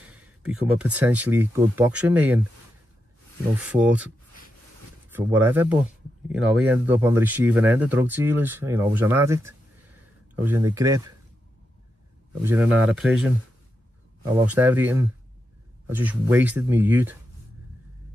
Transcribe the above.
Become a potentially good boxer, me, and, you know, fought for whatever, but, you know, he ended up on the receiving end of drug dealers. You know, I was an addict. I was in the grip. I was in and out of prison. I lost everything. I just wasted my youth.